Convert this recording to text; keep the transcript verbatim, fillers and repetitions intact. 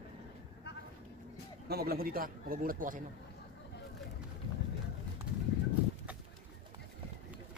Ma'am, wag lang po dito ha. Magugulat po kasi ma'am.